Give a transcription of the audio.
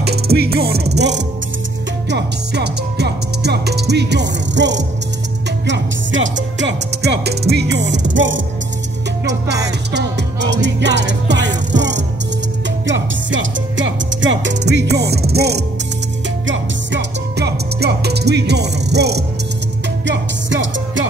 We on a roll. Go, go, go, go. We on a roll. Go, go, go, go. We on a roll. No Firestone, all we got is fire. Go, go, go, go. We on a roll. Go, go, go, go. We on a roll. Go, go, go.